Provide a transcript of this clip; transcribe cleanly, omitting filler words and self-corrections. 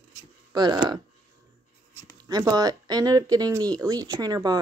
But I ended up getting the Elite Trainer box.